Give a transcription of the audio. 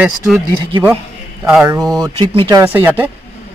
ৰেষ্টটো দি থাকিব আৰু trip metre আছে ইয়াতে।